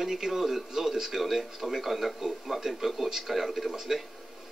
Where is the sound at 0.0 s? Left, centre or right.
Centre.